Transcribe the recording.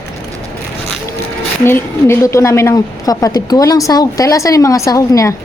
Niluto namin ng kapatid ko. Walang sahog. Tel, asan yung mga sahog niya?